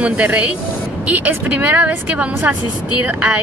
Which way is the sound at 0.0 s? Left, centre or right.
Right.